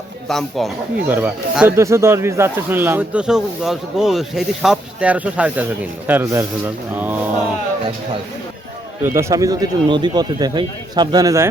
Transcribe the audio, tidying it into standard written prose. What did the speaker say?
দাম কম। কি করবা, 1410 20 যাচ্ছে শুনলাম। 1400 গো, সেইটি সব 1300 1350 কিনলো। 1350 যাচ্ছে। ও। 1300। তো দর্শক, আমি যদি একটু নদী পথে দেখাই, সাবধানে যায়।